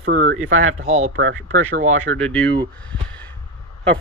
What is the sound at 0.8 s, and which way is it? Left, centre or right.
Speech, right.